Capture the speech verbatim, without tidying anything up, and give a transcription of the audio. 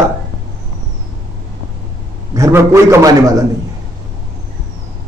घर में कोई कमाने वाला नहीं है।